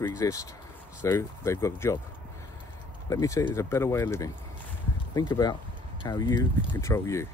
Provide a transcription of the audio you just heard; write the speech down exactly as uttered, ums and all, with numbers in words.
To exist, so they've got a job. Let me tell you, there's a better way of living. Think about how you can control you.